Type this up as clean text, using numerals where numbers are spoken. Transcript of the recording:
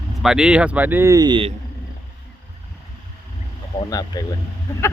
สบายดีครับสบายดี มองหน้าแปลกเลย